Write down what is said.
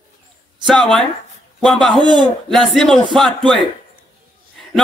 Sawa, eh? Kwamba huu lazima ufatwe.